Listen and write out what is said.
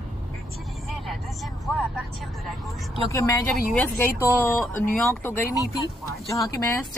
क्योंकि मैं जब यूएस गई तो न्यूयॉर्क तो गई नहीं थी, जहाँ की मैं।